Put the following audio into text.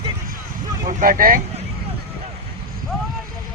Good batting.